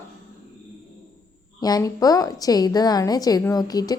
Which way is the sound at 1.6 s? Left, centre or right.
Centre.